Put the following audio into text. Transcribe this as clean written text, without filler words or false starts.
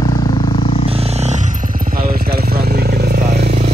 Tyler's got a front leak in his tire.